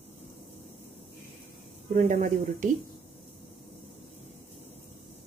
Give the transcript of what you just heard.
உருண்டை மாதிரி உருட்டி.